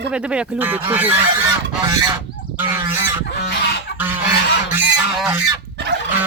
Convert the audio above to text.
Диви, диви, як любить ту гуску.